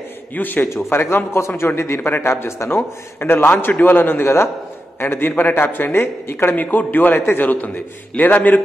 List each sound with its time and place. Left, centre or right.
0.4 s a man's voice: left
2.0 s a man's voice: left